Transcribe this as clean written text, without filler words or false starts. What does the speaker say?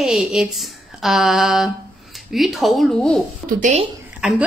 It's 鱼头炉. Today, I'm going